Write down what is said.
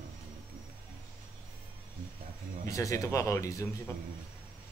Bisa sih itu Pak kalau di zoom sih Pak.